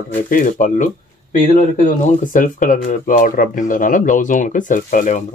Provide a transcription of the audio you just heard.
இருக்குது. இது பல்லு. இப்போ இதில் இருக்கிறது வந்து உங்களுக்கு self colour border அப்படின்றதுனால ப்ளவுஸும் உங்களுக்கு செல்ஃப் கலர்லேயே வந்துடும்.